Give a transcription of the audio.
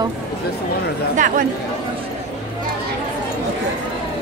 Is this the one or that? That one. Okay.